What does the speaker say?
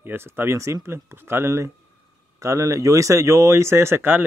Y eso está bien simple, pues cálenle, cálenle. Yo hice ese cale.